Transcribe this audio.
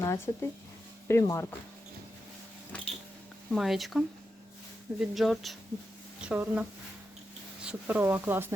Primark. Маєчка від George чорна. Суперова, класна.